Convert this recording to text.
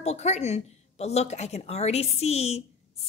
Curtain. But look, I can already see.